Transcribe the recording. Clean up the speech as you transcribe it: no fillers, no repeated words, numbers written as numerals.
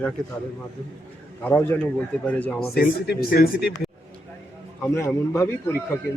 রাখে তাদের মাধ্যমে তারাও যেন বলতে পারে যে আমাদের সেন্সিটিভ। আমরা এমনভাবেই পরীক্ষা কেন্দ্র।